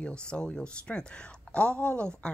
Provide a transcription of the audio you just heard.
Your soul, your strength. All of our